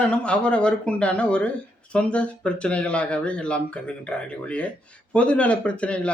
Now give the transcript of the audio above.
காரணம் அவரவருக்குண்டான ஒரு சொந்த பிரச்சனைகளாகவே எல்லாம் கருதுகின்றார்களே ஒழிய பொதுநல பிரச்சனைகளாக.